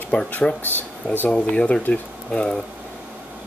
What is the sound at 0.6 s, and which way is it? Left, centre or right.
Speech, left.